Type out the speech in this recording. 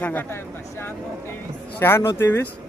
सांगा. 9623.